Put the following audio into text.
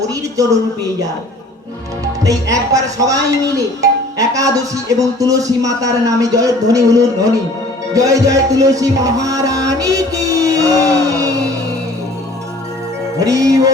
হরির চরণ পেয়ে যায়। তাই একবার সবাই মিলে একাদশী এবং তুলসী মাতার নামে জয়ধ্বনি উলুধ্বনি, জয় জয় তুলসী মহারানী কি হরি।